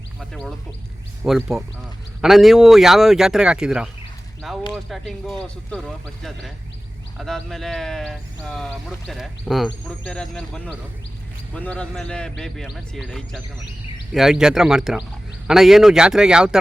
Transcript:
ಮತ್ತು ಒಳಪು. ಒಲ್ಪ. ಹಾಂ. ಅಣ್ಣ, ನೀವು ಯಾವ್ಯಾವ ಜಾತ್ರೆಗೆ ಹಾಕಿದ್ದೀರಾ? ನಾವು ಸ್ಟಾರ್ಟಿಂಗು ಸುತ್ತೂರು ಫಸ್ಟ್ ಜಾತ್ರೆ, ಅದಾದಮೇಲೆ ಮುಡುಕುತೊರೆ. ಮುಡುಕುತೊರೆ ಆದಮೇಲೆ ಬನ್ನೂರು, ಬನ್ನೂರು ಆದಮೇಲೆ ಬೇಬಿ, ಆಮೇಲೆ ಸಿಹಳಿ, ಐದು ಜಾತ್ರೆ ಮಾಡಿದ್ವಿ. ಯಾವ ಜಾತ್ರೆ ಮಾಡ್ತೀರಾ ಅಣ್ಣ? ಏನು ಜಾತ್ರೆಗೆ ಯಾವ ಥರ?